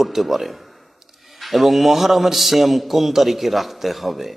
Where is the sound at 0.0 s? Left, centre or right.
Centre.